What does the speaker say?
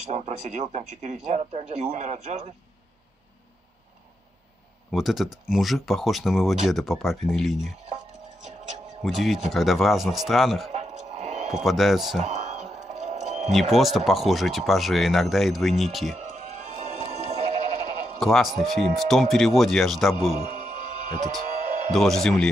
Что он просидел там 4 дня и умер от жажды? Вот этот мужик похож на моего деда по папиной линии. Удивительно, когда в разных странах попадаются не просто похожие типажи, а иногда и двойники. Классный фильм. В том переводе я аж добыл этот «Дрожь земли».